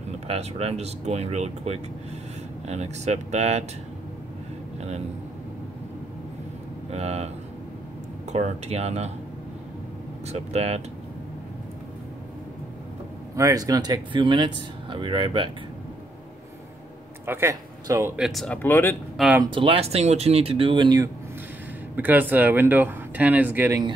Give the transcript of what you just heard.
And the password, I'm just going real quick and accept that, and then Cortiana, accept that. All right, it's gonna take a few minutes. I'll be right back. Okay, so it's uploaded. The last thing what you need to do when you, because Windows 10 is getting